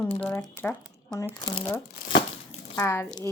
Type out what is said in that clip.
সুন্দর একটা, অনেক সুন্দর। আর এই।